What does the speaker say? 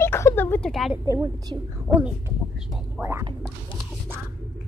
They could live with their dad if they wanted to. Only the worst thing would happen about that.